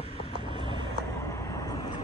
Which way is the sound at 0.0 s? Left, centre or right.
Centre.